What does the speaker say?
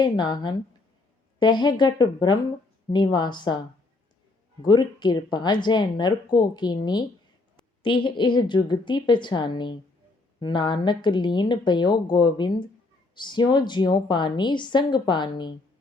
नाहन, तह घट ब्रह्म निवासा। गुर किरपा जै नर को कीनी, तिह इह जुगति पछानी। नानक लीन पयो गोबिंद, स्यों जिਉ पानी संग पानी।